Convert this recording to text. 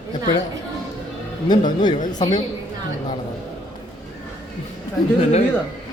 എപ്പോഴാ? ഇന്നുണ്ടോ? ഇന്ന് വരുമോ? സമയം നാളെ നാളെ.